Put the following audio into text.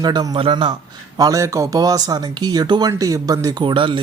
మింగడం వలన వాళ్ళ యొక్క ఉపవాసానికి ఎటువంటి ఇబ్బంది కూడా లేదు.